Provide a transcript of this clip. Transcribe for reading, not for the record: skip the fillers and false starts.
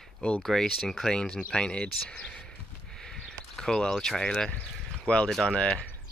All greased and cleaned and painted. Cool old trailer. Welded on a